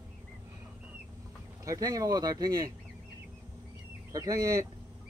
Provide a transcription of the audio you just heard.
달팽이 먹어, 달팽이. 달팽이.